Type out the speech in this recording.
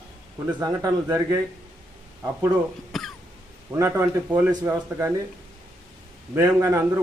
కొన్ని సంఘటనలు జరిగాయి. అప్పుడు ఉన్నటువంటి పోలీస్ వ్యవస్థ కానీ మేము కానీ అందరూ.